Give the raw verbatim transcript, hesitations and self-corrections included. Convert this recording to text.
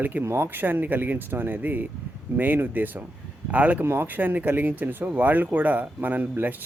వాళ్ళకి మోక్షాన్ని కలిగించడం అనేది మెయిన్ ఉద్దేశం. వాళ్ళకి మోక్షాన్ని కలిగించిన సో వాళ్ళు కూడా మనల్ని బ్లెస్.